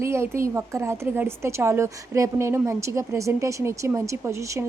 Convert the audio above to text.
అయితే ఈ ఒక్క రాత్రి గడిస్తే చాలు, రేపు నేను మంచిగా ప్రెజెంటేషన్ ఇచ్చి మంచి పొజిషన్.